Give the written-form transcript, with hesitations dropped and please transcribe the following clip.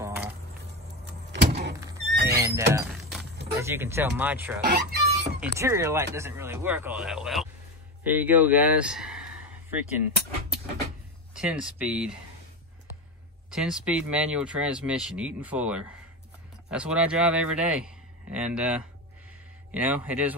And as you can tell, my truck interior light doesn't really work all that well. Here you go, guys. Freaking 10-speed manual transmission, Eaton Fuller. That's what I drive every day. And you know, it is.